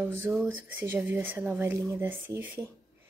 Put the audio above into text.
Usou, se você já viu essa nova linha da Cif.